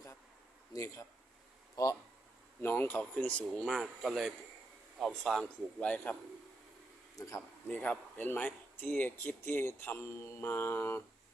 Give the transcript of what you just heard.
ครับ นี่ครับ เพราะ น้องเขาขึ้นสูงมากก็เลย เอาฟางผูกไว้ครับ นะครับ นี่ครับเห็นไหมที่คลิปที่ทำมา